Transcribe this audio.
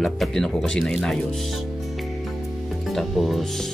Laptop din ako kasi na inayos. Tapos